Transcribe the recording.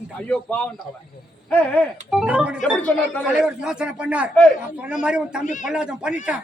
ஐயோ பாவம்டா அவன். ஏய், ஏய், எப்படி சொன்னார் தலைவர்? தலைவர் யோசனை பண்ணார். நான் சொன்ன மாதிரி உன் தம்பி பொல்லாதம் பண்ணிட்டான்.